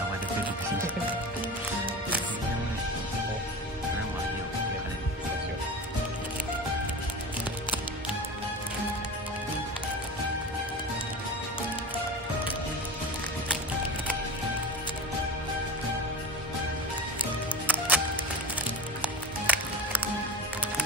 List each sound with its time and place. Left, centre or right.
17.6 s music: centre
19.4 s music: centre